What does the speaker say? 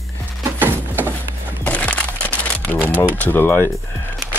The remote to the light.